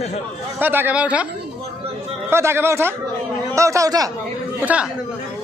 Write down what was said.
তাক এবাৰ উঠা, তাক এবাৰ উঠা, উঠা উঠা উঠা।